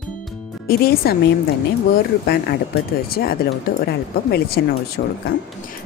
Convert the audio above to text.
ഇതേ സമയം തന്നെ വേറൊരു പാൻ അടുപ്പത്ത് വെച്ച് അതിലോട്ട് ഒരല്പം വെളിച്ചെണ്ണ ഒഴിച്ചു കൊടുക്കാം.